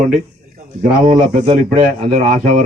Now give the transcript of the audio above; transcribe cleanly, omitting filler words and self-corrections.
గ్రామంలో పెద్దలు ఇప్పుడే అందరూ ఆశా.